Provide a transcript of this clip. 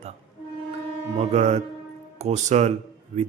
Magadh, Kosala,